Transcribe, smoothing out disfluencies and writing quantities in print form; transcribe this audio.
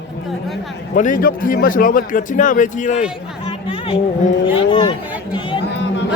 วันนี้ยกทีมมาฉลองวันเกิดที่หน้าเวทีเลย โอ้โห